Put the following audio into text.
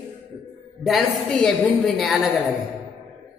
Density है भिन्न भिन्न है, अलग अलग है।